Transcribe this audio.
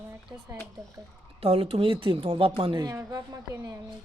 আমার একটা ছায়ের দরকার। তাহলে তুমি ইতিম, তোমার বাপ মা নেই? হ্যাঁ, আমার বাপ মা কেউ নেই, আমি।